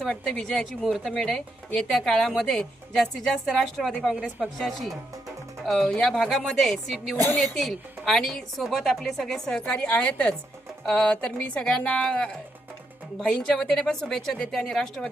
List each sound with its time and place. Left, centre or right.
0.3 s a woman's voice: centre
9.6 s a woman's voice: left